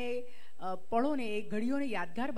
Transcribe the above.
પળોને, એ ઘડીઓને યાદગાર.